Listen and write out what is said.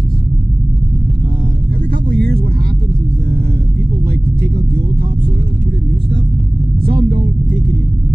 Every couple of years what happens is people like to take out the old topsoil and put in new stuff. Some don't take it in.